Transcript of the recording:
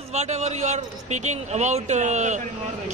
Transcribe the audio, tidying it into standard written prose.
Whatever you are speaking about.